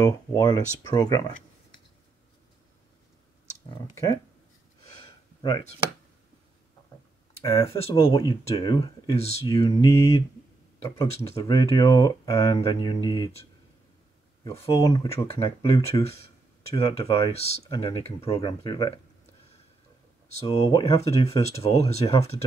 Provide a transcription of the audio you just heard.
Wireless Programmer. Okay, right. First of all, what you do is you need, that plugs into the radio, and then you need your phone, which will connect Bluetooth to that device, and then you can program through there. So what you have to do first of all is you have to